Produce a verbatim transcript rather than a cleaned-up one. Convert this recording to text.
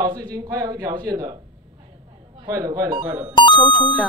老师已经快要一条线了，快了，快了，快了。抽出的。